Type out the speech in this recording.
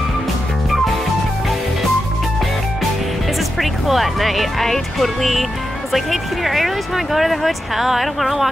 This is pretty cool at night. I totally was like, hey Peter, I really just want to go to the hotel. I don't want to walk.